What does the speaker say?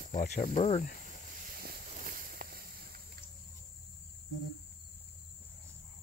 Watch that bird.